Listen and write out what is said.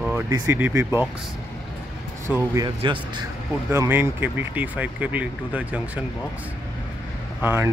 DCDB box. So we have just put the main cable T5 cable into the junction box, and